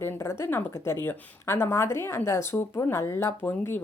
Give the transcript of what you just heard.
அப்படின்றது நமக்கு தெரியும். அந்த மாதிரி அந்த சூப்பு நல்லா பொங்கி.